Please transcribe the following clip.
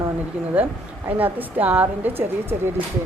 വന്നിരിക്കുന്നത്. അതിനകത്ത് സ്റ്റാറിന്റെ ചെറിയ ചെറിയ ഡിസൈൻ.